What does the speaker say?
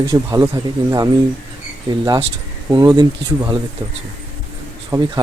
কিছু ভালো থাকে, কিন্তু আমি এই লাস্ট 15 দিন কিছু ভালো দেখতে পাচ্ছি না, সবই খারাপ।